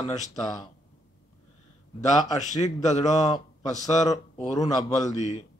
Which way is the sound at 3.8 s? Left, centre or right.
Left.